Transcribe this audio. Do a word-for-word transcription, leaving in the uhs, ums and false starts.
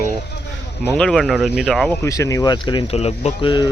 મંગળવારના રોજ મિત્રો, આવક વિશેની વાત કરીએ તો લગભગ.